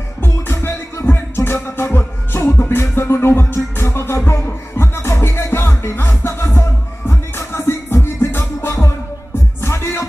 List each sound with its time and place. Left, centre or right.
0.2 s music: left